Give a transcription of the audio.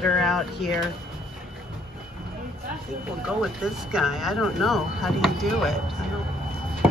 Out here. I think we'll go with this guy. I don't know. How do you do it? I don't.